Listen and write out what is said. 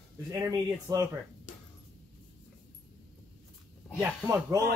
There's an intermediate sloper. Yeah, come on, roll.